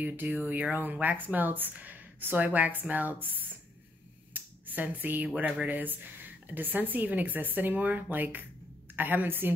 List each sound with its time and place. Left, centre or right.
0.1 s speech: right